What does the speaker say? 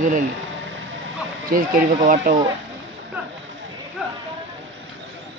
ಅಲ್ಲಿ ಚೇಸ್ ಕೆಡಿಬೇಕು ಒಟ್ಟು.